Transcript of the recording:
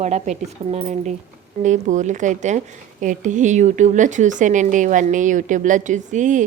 కూడా పెట్టేసుకున్నానండి. బూరెలకైతే ఏంటి యూట్యూబ్లో చూసానండి, ఇవన్నీ యూట్యూబ్లో చూసి.